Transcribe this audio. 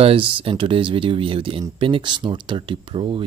Guys, in today's video we have the Infinix Note 30 Pro.